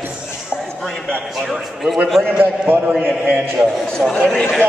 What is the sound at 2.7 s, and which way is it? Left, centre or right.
Speech, right.